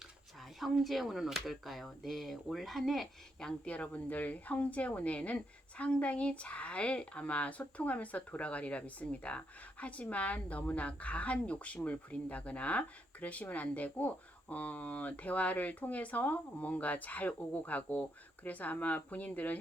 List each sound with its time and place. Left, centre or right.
0.6 s speech: centre
3.7 s a woman's voice: left